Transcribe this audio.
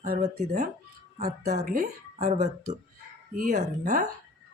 60ಇದೆ. 10 early 60. ಈ ಆರನ್ನು.